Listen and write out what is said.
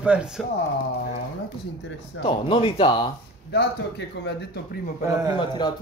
Perso. Ah, una cosa interessante. Toh, novità? Dato che, come ha detto prima, per la prima tiratura.